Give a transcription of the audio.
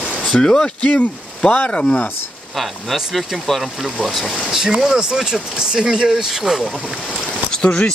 С легким паром нас. А, нас с легким паром по любасу. Чему нас учат семья и школа? Что жизнь.